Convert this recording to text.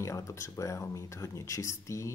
Ale potřebuje ho mít hodně čistý.